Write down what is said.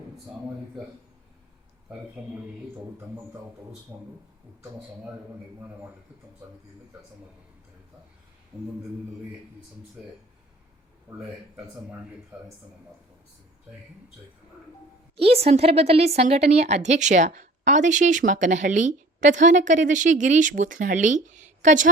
ಸಾಮಾಜಿಕ ಕಾರ್ಯಕ್ರಮಗಳಲ್ಲಿ ತಮ್ಮನ್ನು ತಾವು ತೊಡಗಿಸ್ಕೊಂಡು ಉತ್ತಮ ಸಮಾಜವನ್ನು ನಿರ್ಮಾಣ ಮಾಡಲಿಕ್ಕೆ ತಮ್ಮ ಸಮಿತಿಯಿಂದ ಕೆಲಸ ಮಾಡಬೇಕು ಅಂತ ಹೇಳ್ತಾ, ಮುಂದೊಂದು ದಿನದಲ್ಲಿ ಈ ಸಂಸ್ಥೆ ಒಳ್ಳೆಯ ಕೆಲಸ ಮಾಡಲಿ ಅಂತ ಹಾರೈಸ್ತಾ ನಾನು ಮಾತು ಮುಗಿಸ್ತೀನಿ. ಜೈ ಹಿಂದ್, ಜೈ ಕರ್ನಾಟಕ. ಈ ಸಂದರ್ಭದಲ್ಲಿ ಸಂಘಟನೆಯ ಅಧ್ಯಕ್ಷ ಆದಿಶೇಷ್ ಮಾಕನಹಳ್ಳಿ, ಪ್ರಧಾನ ಕಾರ್ಯದರ್ಶಿ ಗಿರೀಶ್ ಬೂತ್ನಹಳ್ಳಿ, ಖಜಾಂಚಿ.